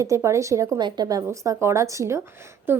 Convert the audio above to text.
খেতে পারে সেরকম একটা ব্যবস্থা করা ছিল। তো।